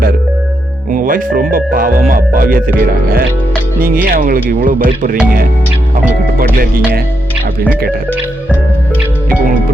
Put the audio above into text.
உங்கள் ஒய்ஃப் ரொம்ப பாவமாக அப்பாவியாக தெரிகிறாங்க, நீங்கள் ஏன் அவங்களுக்கு இவ்வளோ பயப்படுறீங்க, அவங்க கட்டுப்பாட்டில் இருக்கீங்க அப்படின்னு கேட்டார். இப்போ உங்களுக்கு